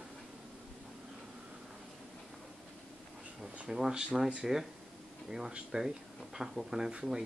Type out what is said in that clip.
So it's my last night here, my last day. I'll pack up and head for.